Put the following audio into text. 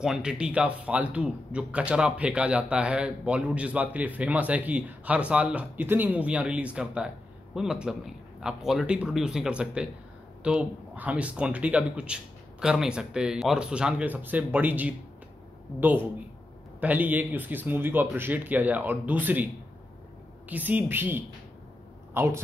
Quantity का फालतू जो कचरा फेंका जाता है, बॉलीवुड जिस बात के लिए फेमस है कि हर साल इतनी मूवियाँ रिलीज़ करता है, कोई मतलब नहीं है। आप क्वालिटी प्रोड्यूस नहीं कर सकते तो हम इस क्वांटिटी का भी कुछ कर नहीं सकते। और सुशांत के लिए सबसे बड़ी जीत दो होगी, पहली ये कि उसकी इस मूवी को अप्रिशिएट किया जाए और दूसरी किसी भी आउटसाइड।